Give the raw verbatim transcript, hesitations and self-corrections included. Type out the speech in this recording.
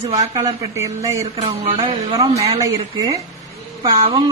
வாக்காளர் பட்டியலில் இருக்கிறவங்களோட விவரம் மேலே இருக்கு. இப்போ அவங்க.